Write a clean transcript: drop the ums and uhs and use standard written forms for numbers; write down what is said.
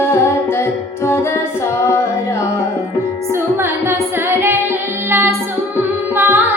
ತತ್ವದ ಸಾರ. ಸುಮನಸರೆಲ್ಲ.